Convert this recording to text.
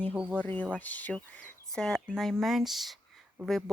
Говорила, що це найменш.